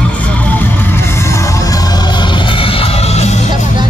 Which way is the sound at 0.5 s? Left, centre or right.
Centre.